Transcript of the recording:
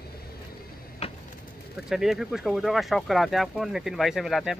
तो चलिए फिर कुछ कबूतरों का शौक कराते हैं आपको, नितिन भाई से मिलाते हैं।